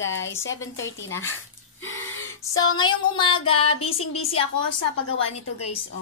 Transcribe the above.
Guys, 7:30 na. So, ngayong umaga, busy-busy ako sa paggawa nito, guys. Oh.